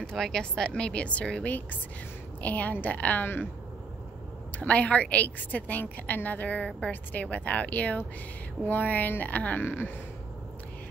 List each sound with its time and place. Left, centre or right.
0.1 s a woman's voice: centre; by 3.3 s left
4.6 s a woman's voice: left